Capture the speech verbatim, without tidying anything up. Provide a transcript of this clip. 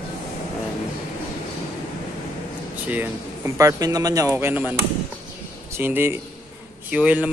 Ayan. So yun. Compartment naman niya okay naman. So hindi fuel naman.